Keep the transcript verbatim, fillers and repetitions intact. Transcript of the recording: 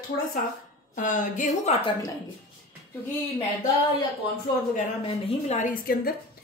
थोड़ा सा गेहूं का आटा मिलाएंगे, क्योंकि मैदा या कॉर्नफ्लोर वगैरह मैं नहीं मिला रही इसके अंदर।